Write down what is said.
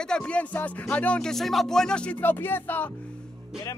¿Qué te piensas, Aarón, que soy más bueno si tropieza?